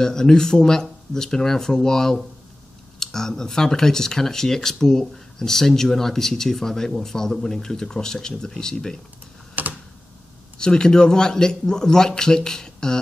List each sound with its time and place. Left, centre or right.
0.0 s speech: centre
9.6 s computer keyboard: right
10.6 s speech: centre